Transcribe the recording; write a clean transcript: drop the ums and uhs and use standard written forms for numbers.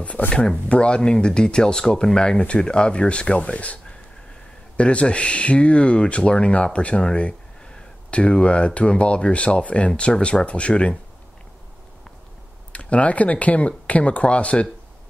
Kind of broadening the detail, scope, and magnitude of your skill base. It is a huge learning opportunity to involve yourself in service rifle shooting. And I kind of came across it.